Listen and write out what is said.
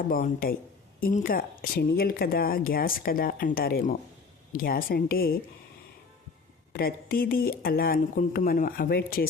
బాగుంటాయి. ఇంకా శనగలు కదా, గ్యాస్ కదా అంటారేమో. గ్యాస్ అంటే ప్రతిదీ అలా అనుకుంటూ మనం అవాయిడ్.